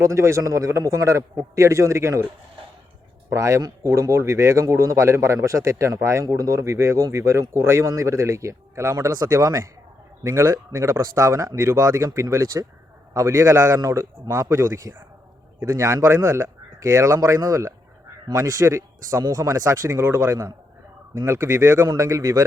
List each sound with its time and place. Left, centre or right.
0.0 s speech: right
3.2 s speech: right